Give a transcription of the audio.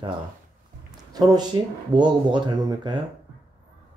자, 선호 씨, 뭐하고 뭐가 닮음일까요?